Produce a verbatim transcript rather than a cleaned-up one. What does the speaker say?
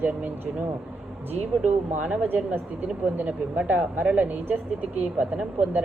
జన్మించును. జీవుడు మానవ జన్మ స్థితిని పొందిన పిమ్మట మరల నీచ స్థితికి పతనం పొంద.